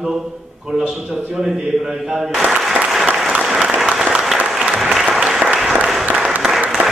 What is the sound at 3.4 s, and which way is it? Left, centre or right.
Applause, centre.